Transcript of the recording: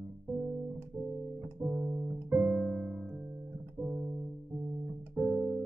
(no speech)